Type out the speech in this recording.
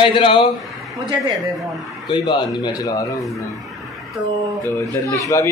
इधर आओ, मुझे दे दे फोन। कोई बात नहीं, मैं चला रहा हूँ। तो इधर लिशवा भी।